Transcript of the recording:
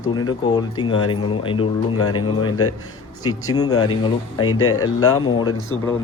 തുണിയുടെ ക്വാളിറ്റിയും കാര്യങ്ങളും അതിന്റെ ഉള്ളും കാര്യങ്ങളും അതിന്റെ സ്റ്റിച്ചിങ്ങും കാര്യങ്ങളും അതിന്റെ എല്ലാ മോഡൽസും ഇവിടെ.